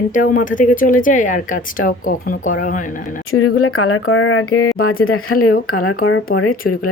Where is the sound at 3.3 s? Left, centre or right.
Left.